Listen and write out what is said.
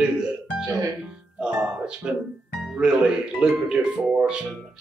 Do that. So it's been really lucrative for us, and